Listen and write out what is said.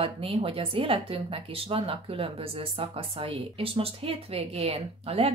Hogy az életünknek is vannak különböző szakaszai, és most hétvégén a